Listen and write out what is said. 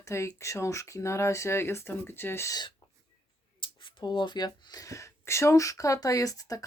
Tej książki. Na razie jestem gdzieś w połowie. Książka ta jest taka.